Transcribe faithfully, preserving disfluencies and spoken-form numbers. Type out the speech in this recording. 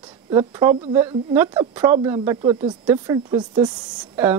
The prob- the, not the problem, but what was different was this. Um,